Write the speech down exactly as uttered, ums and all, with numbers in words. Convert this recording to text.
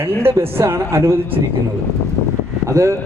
രണ്ട് ബസ്സാണ് അനുവദിച്ചിരിക്കുന്നത്. അത്.